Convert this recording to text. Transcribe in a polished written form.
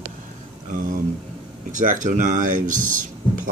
X-Acto knives,